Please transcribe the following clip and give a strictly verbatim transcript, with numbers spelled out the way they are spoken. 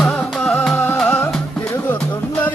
అమ్మ తిరుగుతున్నది.